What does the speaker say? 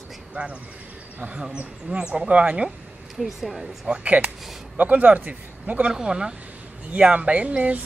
Bano. Aha, nk'umukobwa wanyu. Nk'ibisanzwe. Okay, bakunzi ba TV, nk'uko muri kubona yambaye neza.